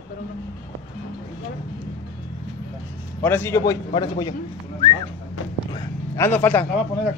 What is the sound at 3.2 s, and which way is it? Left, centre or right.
Speech, centre.